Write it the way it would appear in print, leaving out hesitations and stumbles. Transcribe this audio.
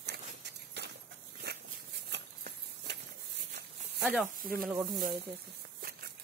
आ जाओ, जो मैं लोग ढूंढ रहे थे।